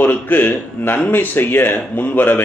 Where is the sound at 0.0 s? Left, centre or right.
Left.